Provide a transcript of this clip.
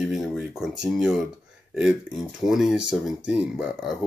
Even we continued it in 2017, but I hope.